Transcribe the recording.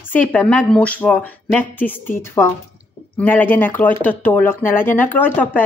Szépen megmosva, megtisztítva, ne legyenek rajta tollak, ne legyenek rajta.